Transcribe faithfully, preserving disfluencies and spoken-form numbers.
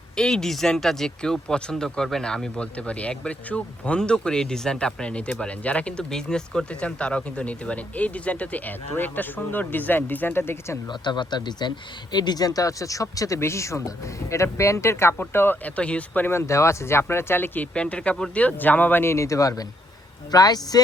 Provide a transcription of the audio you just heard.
এই ডিজাইনটা যে কেউ পছন্দ করবে না আমি বলতে পারি, একবারে চোখ বন্ধ করে এই ডিজাইনটা আপনারা নিতে পারেন। যারা কিন্তু বিজনেস করতে চান তারাও কিন্তু নিতে পারেন। এই ডিজাইনটাতে এত একটা সুন্দর ডিজাইন, ডিজাইনটা দেখেছেন লতা পাতা ডিজাইন। এই ডিজাইনটা হচ্ছে সবচেয়ে বেশি সুন্দর। এটা প্যান্টের কাপড়টাও এত হিউজ পরিমাণ দেওয়া আছে যে আপনারা চাইলে কি এই প্যান্টের কাপড় দিয়েও জামা বানিয়ে নিতে পারবেন। প্রাইস।